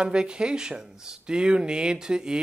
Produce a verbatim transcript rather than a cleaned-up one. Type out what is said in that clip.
On vacations? Do you need to eat?